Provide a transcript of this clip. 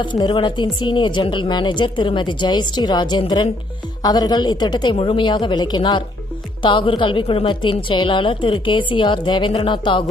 நிறுவனத்தின் senior general manager திருமதி ஜெயஸ்ரீ ராஜேந்திரன் அவர்கள் இத்திட்டத்தை முழுமையாக விளக்கினார். தாகூர் கல்விக் குழுமத்தின் செயலாளர் திரு KCR Devendranath Tagore.